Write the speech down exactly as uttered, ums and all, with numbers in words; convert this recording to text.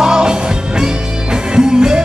Who